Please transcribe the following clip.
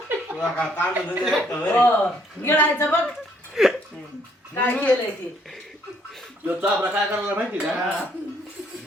तुला का काम धंदे आहेत का होय? हो, गिळायचं बघ काय केलंय ते. यो चाबरा काय करायला माहिती का?